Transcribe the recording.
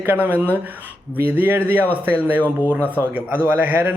ണമെന്ന് വിധി എഴുതിയ അവസ്ഥയിൽ ദൈവം പൂർണ്ണ സൗഖ്യം. അതുപോലെ.